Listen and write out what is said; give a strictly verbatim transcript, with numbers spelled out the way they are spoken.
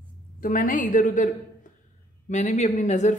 तो मैंने इधर उधर मैंने भी अपनी नज़र।